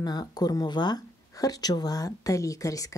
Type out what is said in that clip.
Кормова, харчова та лікарська.